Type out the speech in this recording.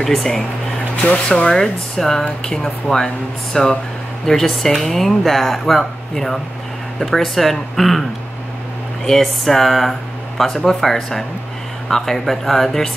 They're saying Two of Swords, King of Wands. So they're just saying that, well, you know, the person is possible fire sign. Okay, but they're